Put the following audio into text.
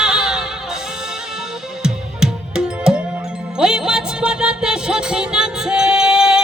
ওই মাছ পাড়াতে সতীন আছে।